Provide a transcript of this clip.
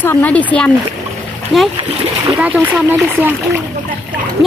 Xóm này đi xem. Nhé, đi ra trong xóm này đi xem.